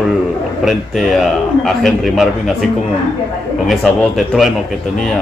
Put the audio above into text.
Frente a Henry Marvin, así como con esa voz de trueno que tenía.